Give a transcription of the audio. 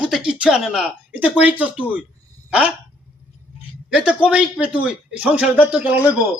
পুতে কিচ্ছু আনে না, এতে কই ইচ্ছস তুই? হ্যাঁ, এতে কবে শিখবে তুই? এই সংসারের দায়িত্ব কেন লইব?